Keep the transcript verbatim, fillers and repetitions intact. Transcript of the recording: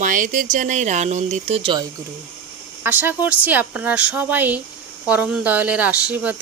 মায়েদের জানাই আনন্দিত জয়গুরু। আশা করছি আপনারা সবাই পরম দয়ালের আশীর্বাদে।